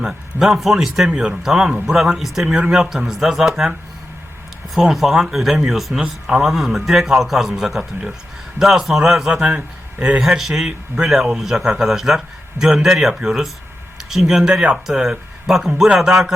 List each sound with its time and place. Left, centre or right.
0.0 s a man's voice: centre
9.3 s speech: centre
10.2 s a man's voice: centre